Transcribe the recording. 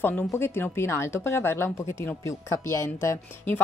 Fondo un pochettino più in alto per averla un pochettino più capiente. Infatti